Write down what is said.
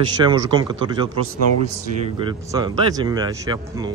Ощущаю мужиком, который идет просто на улице и говорит: пацаны, дайте мяч, я пну.